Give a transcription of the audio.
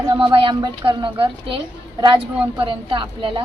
रमाबाई आंबेडकर नगर ते राजभवनपर्यंत आपल्याला.